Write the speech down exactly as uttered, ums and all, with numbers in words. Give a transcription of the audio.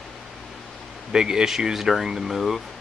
Big issues during the move.